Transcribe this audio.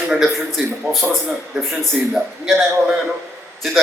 Deficiency ഇല്ല, ഫോസ്ഫറസിന് deficiency ഇല്ല, ഇങ്ങനെയുള്ള ഒരു ചിന്ത.